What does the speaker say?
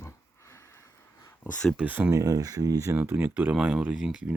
Osypy w sumie, jeszcze widzicie, no tu niektóre mają rodzinki.